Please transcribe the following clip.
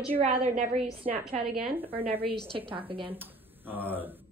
Would you rather never use Snapchat again or never use TikTok again?